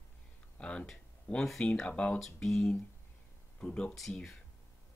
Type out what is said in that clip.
And one thing about being productive.